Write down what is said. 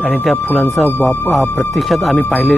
आणि त्या फुलांचा प्रत्यक्षात आम्ही पाहिले.